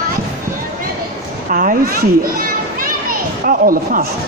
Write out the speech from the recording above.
I see. Oh, all fast.